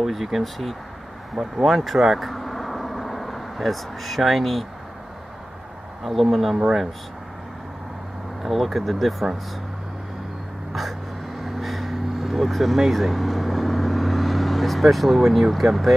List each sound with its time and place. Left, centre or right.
0.0 s speech: centre
6.5 s speech: centre
8.4 s speech: centre
10.7 s vehicle: centre
15.5 s speech: centre